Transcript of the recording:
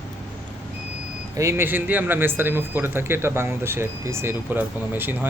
এই মেশিন দিয়ে আমরা মেস্তা রিমুভ করে থাকি। এটা বাংলাদেশে এক পিস, এর উপর আর কোনো মেশিন হয়।